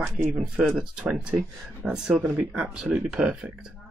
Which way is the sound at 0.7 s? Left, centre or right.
Centre.